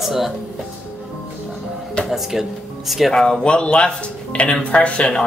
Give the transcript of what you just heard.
That's good. Skip. What left an impression on